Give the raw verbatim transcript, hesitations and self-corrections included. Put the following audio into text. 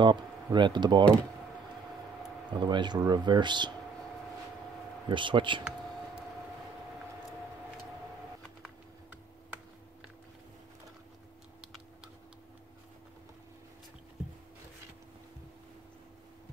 Top, red to the bottom. Otherwise you'll reverse your switch.